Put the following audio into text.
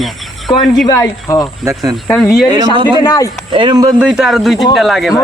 কোন কি ভাই? দেখছেন? আমি বিয়ের শান্তিতে নাই। এরম বন্ধুই তো আর দুই তিনটা লাগে ভাই।